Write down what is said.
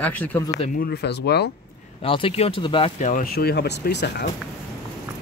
It actually comes with a moonroof as well. Now I'll take you onto the back now and show you how much space I have.